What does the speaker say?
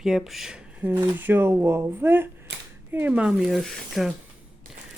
Pieprz ziołowy i mam jeszcze